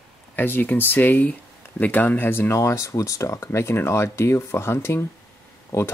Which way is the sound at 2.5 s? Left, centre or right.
Left.